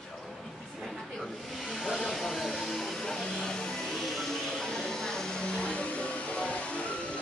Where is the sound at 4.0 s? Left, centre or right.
Centre.